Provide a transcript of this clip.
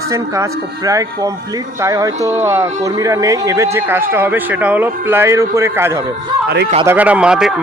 কাজ প্রায় কমপ্লিট, তাই হয়তো কর্মীরা নেই। এবার যে কাজটা হবে সেটা হলো প্লাইয়ের উপরে কাজ হবে। আর এই কাদা কাটা মাঠে।